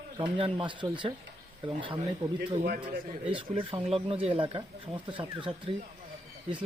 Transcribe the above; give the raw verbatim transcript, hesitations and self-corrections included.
রমজান মাস চলছে এবং সামনেই পবিত্র ঈদ। এই স্কুলের সংলগ্ন যে এলাকা, সমস্ত ছাত্রছাত্রী।